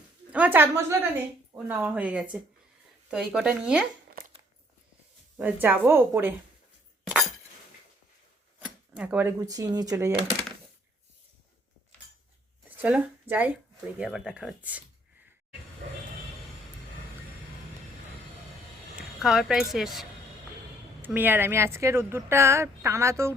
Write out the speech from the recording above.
আমার চাট মশলাটা নেই, ও নেওয়া হয়ে গেছে। তো এই কটা নিয়ে এবার যাবো ওপরে, একেবারে গুছিয়ে নিয়ে চলে যাই। চলো যাই, উপরে গিয়ে আবার দেখা হচ্ছে। খাওয়ার প্রায় শেষ। মেয়ে আর আমি আজকে রোদ্দুরটা টানা তো।